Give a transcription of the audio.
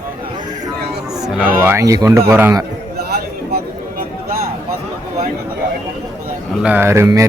சில வாங்கி கொண்டு போகிறாங்க. நல்லா அருமையாக.